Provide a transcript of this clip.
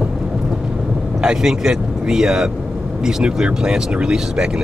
I think that these nuclear plants and the releases back in the